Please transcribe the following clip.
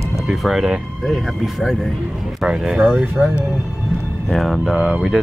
Happy Friday. Hey, happy Friday. Friday. Ferrari Friday. And we did